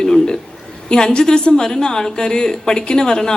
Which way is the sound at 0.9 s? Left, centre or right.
Centre.